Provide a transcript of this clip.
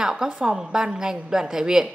Các phòng ban ngành đoàn thể huyện.